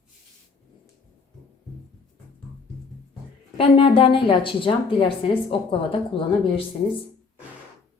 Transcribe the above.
Ben merdane ile açacağım. Dilerseniz oklava da kullanabilirsiniz.